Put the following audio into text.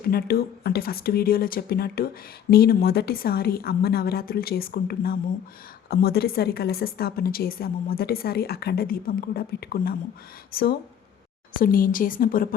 చెప్పినట్టు, అంటే ఫస్ట్ వీడియోలో చెప్పినట్టు, నేను మొదటిసారి అమ్మ నవరాత్రులు చేసుకుంటున్నాము. మొదటిసారి కలశ స్థాపన చేశాము. మొదటిసారి అఖండ దీపం కూడా పెట్టుకున్నాము. సో నేను చేసిన పొరపాటు.